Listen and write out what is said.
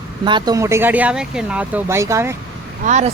ના તો મોટી ગાડી આવે કે ના તો બાઇક આવે. આ.